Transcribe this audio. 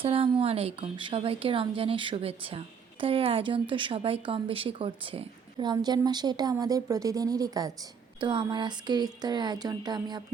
আসসালামু আলাইকুম, সবাইকে রমজানের শুভেচ্ছা। ইফতারের আয়োজন তো সবাই কম বেশি করছে। রমজান মাসে এটা আমাদের প্রতিদিনেরই কাজ। তো আমার আজকের ইফতারের আয়োজনটা আমি।